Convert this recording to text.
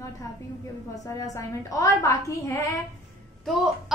Not happy क्योंकि अभी बहुत सारे असाइनमेंट और बाकी हैं। तो।